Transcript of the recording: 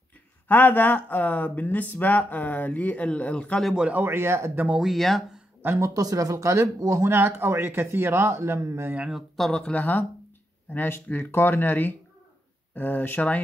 هذا بالنسبة للقلب والأوعية الدموية المتصلة في القلب، وهناك أوعية كثيرة لم يعني نتطرق لها، يعني ال coronary، شرايين.